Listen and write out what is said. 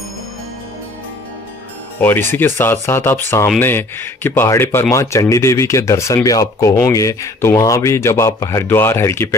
और इसी के साथ साथ आप सामने की पहाड़ी पर माँ चंडी देवी के दर्शन भी आपको होंगे। तो वहाँ भी जब आप हरिद्वार हर की।